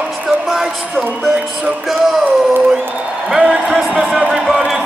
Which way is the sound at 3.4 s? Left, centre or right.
Right.